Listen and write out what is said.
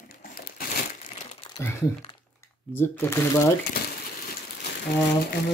Zipped up in a bag. And